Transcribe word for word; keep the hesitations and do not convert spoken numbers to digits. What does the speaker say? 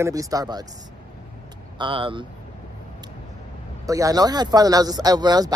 Gonna be Starbucks. Um, but yeah, I know I had fun, and I was just, I, when I was back.